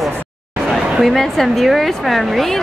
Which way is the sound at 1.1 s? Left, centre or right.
Centre.